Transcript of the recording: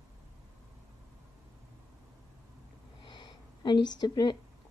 Allez, s'il te plaît.